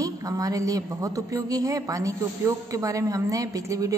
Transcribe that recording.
हमारे लिए बहुत उपयोगी है। पानी के उपयोग के बारे में हमने पिछली वीडियो।